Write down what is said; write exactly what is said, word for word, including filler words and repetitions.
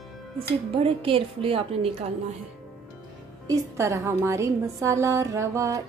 इसे बड़े केयरफुली आपने निकालना है। इस तरह हमारी मसाला रवा।